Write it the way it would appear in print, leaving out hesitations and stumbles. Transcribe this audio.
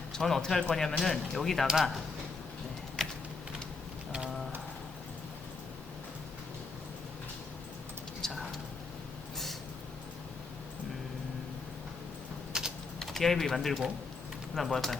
저는 어떻게 할 거냐면은 여기다가 네, 자, div 만들고 그 다음 뭐 할까요?